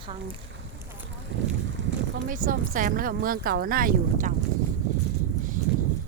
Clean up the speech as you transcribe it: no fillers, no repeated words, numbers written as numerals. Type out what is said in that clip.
พัง เขาไม่ซ่อมแซมแล้วค่ะเมืองเก่าน่าอยู่จัง